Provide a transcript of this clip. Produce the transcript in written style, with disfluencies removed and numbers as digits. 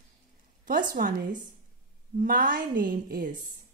First one is my name is.